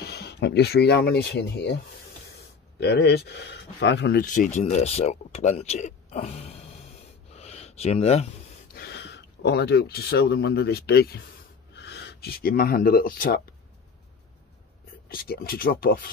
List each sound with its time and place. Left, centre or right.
0.0 s speech: left
2.8 s speech: left
7.3 s a sound: left
8.7 s speech: left
15.0 s speech: left